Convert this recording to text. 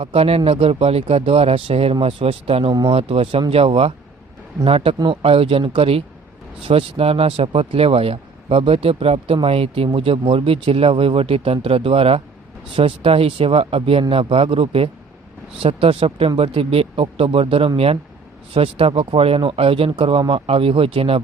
વાંકાનેર નગરપાલિકા દ્વારા શહેરમાં સ્વચ્છતાનું મહત્વ સમજાવવા નાટકનું આયોજન કરી સ્વચ્છતાના શપથ લેવાયા. બાબતે પ્રાપ્ત માહિતી મુજબ, મોરબી જિલ્લા વહીવટીતંત્ર દ્વારા સ્વચ્છતા હી સેવા અભિયાનના ભાગરૂપે 17 સપ્ટેમ્બરથી 2 ઓક્ટોબર દરમિયાન સ્વચ્છતા પખવાડિયાનું આયોજન કરવામાં આવ્યું હોય, જેના